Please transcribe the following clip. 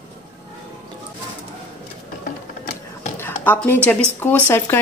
आपने जब इसको सर्व